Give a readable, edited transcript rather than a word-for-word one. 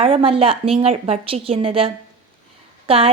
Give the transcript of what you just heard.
പഴമല്ല നിങ്ങൾ ഭക്ഷിക്കുന്നത്.